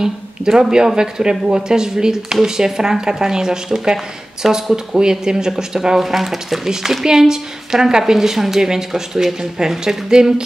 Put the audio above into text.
Drobiowe, które było też w Lidl Plusie, franka taniej za sztukę, co skutkuje tym, że kosztowało franka 45, franka 59 kosztuje ten pęczek dymki.